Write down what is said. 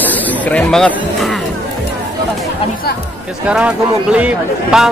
Keren banget. Oke, sekarang aku mau beli.